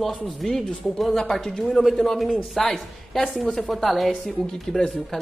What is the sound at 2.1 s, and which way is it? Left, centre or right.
Speech, centre.